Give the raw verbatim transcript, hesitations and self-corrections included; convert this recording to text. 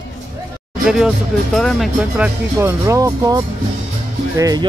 Queridos suscriptores, me encuentro aquí con Robocop. Eh, yo